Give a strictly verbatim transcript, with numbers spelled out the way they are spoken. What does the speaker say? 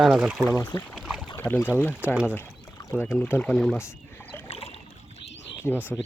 China জাল ফেলানো আছে, কারেন্ট জাল না, চায়না জাল। তো দেখেন নতুন পানির মাছ, কি মাছ হবে।